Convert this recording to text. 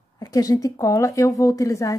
Aqui a gente cola, eu vou utilizar